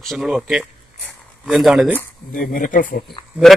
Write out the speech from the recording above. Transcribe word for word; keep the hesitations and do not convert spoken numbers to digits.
വൃക്ഷങ്ങളും ഒക്കെ. ഇതെന്താണിത്? ഇത് മിറക്കിൾ ഫ്രൂട്ട്.